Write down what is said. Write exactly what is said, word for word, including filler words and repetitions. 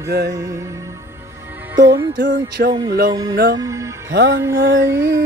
Gầy tổn thương trong lòng năm tháng ấy.